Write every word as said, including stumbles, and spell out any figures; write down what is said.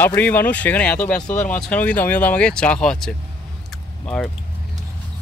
প্রেমী মানুষ, সেখানে এত ব্যস্ততার মাঝখানেও কিন্তু অমিয়দা আমাকে চা খাওয়াচ্ছে। আর।